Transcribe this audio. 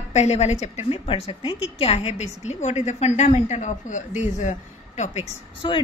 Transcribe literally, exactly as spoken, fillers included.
पहले वाले चैप्टर में पढ़ सकते हैं कि क्या है basically, what is the fundamental of these topics. So.